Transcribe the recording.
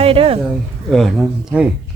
เด้อ เออนั่นใช่